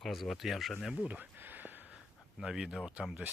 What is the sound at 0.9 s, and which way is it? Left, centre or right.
Speech, right.